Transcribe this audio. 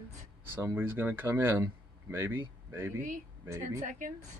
Somebody's going to come in. Maybe, maybe, maybe. 10 seconds.